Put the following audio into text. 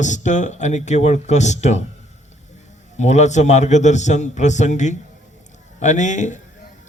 कष्ट आणि केवळ कष्ट, मोलाचं मार्गदर्शन प्रसंगी आणि.